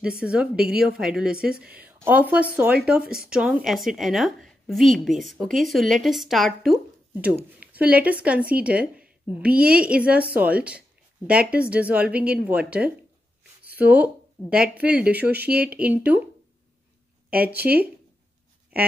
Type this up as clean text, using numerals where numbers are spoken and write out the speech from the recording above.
This is of degree of hydrolysis of a salt of strong acid and a weak base. Okay, so let us start to do. So let us consider Ba is a salt that is dissolving in water. So that will dissociate into HA.